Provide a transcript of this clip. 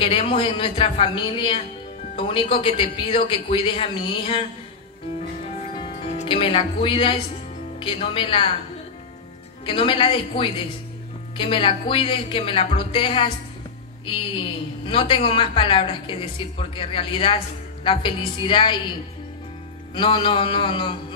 Queremos en nuestra familia. Lo único que te pido que cuides a mi hija, que me la cuides, que no me la descuides, que me la cuides, que me la protejas. Y no tengo más palabras que decir porque en realidad la felicidad y no.